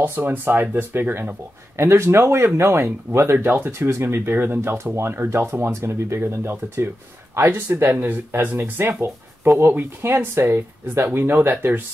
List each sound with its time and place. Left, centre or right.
0.0 s speech: right
1.8 s speech: right